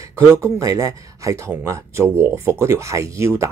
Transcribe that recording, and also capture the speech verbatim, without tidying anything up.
佢個工藝咧係同啊做和服嗰條繫腰帶。